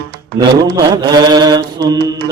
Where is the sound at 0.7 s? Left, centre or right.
Centre.